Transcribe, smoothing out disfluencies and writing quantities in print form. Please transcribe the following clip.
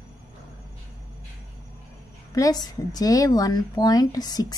plus j 1.6.